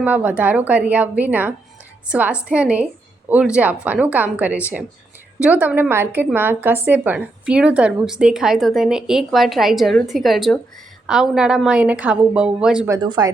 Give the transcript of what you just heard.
વધારો કર્યા વિના સ્વાસ્થ્યને ઉર્જા આપવાનું કામ કરે છે. જો તમને માર્કેટમાં કશે પણ પીળું તરબૂચ દેખાય તો તેને એકવાર ટ્રાય જરૂરથી કરજો. આ ઉનાળામાં એને ખાવું બહુ જ બધું ફાયદા.